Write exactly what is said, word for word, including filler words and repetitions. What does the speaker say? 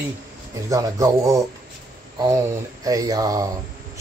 Is gonna go up on a uh,